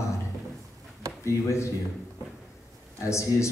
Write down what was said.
Be with you as he is.